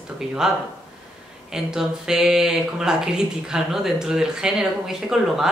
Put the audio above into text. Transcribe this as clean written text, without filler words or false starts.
Esto que yo hablo. Entonces, como la crítica, ¿no? Dentro del género, como hice con Lo.